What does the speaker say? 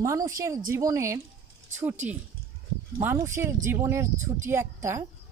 মানুষের জীবনের ছুটি, মানুষের জীবনের ছুটি একটা।